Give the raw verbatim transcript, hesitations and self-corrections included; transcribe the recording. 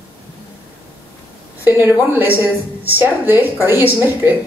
Finnurðu vonleysið, sérðu eitthvað í þessu myrkri?